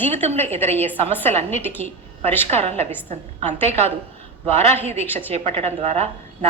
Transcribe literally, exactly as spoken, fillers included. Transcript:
జీవితంలో ఎదురయ్యే సమస్యలన్నిటికీ పరిష్కారం లభిస్తుంది. అంతేకాదు, వారాహి దీక్ష చేపట్టడం ద్వారా.